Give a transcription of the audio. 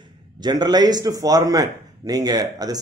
Generalised format நீங்கள் அதை.